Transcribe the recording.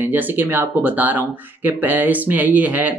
जैसे कि मैं आपको बता रहा हूँ कि इसमें ये है।